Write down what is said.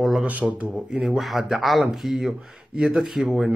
Oo laga soo duubo inay waxaa de caalamkii iyo dadkiiba way.